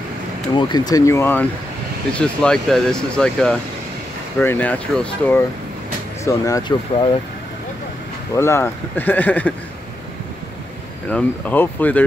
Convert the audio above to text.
And we'll continue on. It's just like that. This is like a very natural store. Sell natural product. Hola. And hopefully there's